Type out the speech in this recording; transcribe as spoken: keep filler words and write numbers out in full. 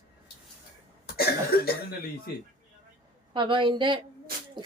അതുണ്ടല്ലോ ഈസി. അപ്പൊ അതിന്റെ.